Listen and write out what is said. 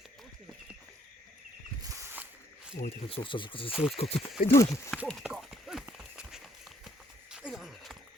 ওই দেখুন, চোখ চোখ চোখ চোখ, এই ধরুন।